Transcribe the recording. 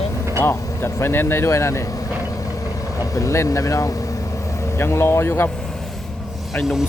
อ๋อจัดไฟแนนซ์ได้ด้วยนะนี่ ทำเป็นเล่นนะพี่น้อง ยังรออยู่ครับ ไอ้หนุ่ม